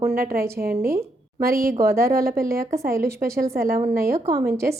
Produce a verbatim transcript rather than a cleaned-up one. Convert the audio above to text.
తప్పకుండా ట్రై చేయండి. మరి ఈ గోదావరి వాళ్ళ పెళ్ళి యొక్క శైలు స్పెషల్స్ ఎలా ఉన్నాయో కామెంట్ చేసి.